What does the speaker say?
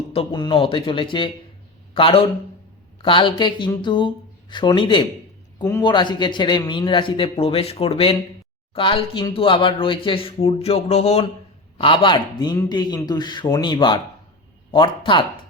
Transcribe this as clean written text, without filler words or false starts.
গুরুত্বপূর্ণ হতে চলেছে, কারণ কালকে কিন্তু শনিদেব কুম্ভ রাশিকে ছেড়ে মীন রাশিতে প্রবেশ করবেন। কাল কিন্তু আবার রয়েছে সূর্যগ্রহণ, আবার দিনটি কিন্তু শনিবার, অর্থাৎ।